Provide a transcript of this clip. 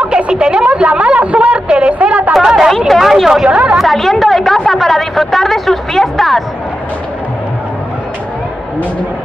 Que si tenemos la mala suerte de ser atacadas de 20 años, violadas, saliendo de casa para disfrutar de sus fiestas.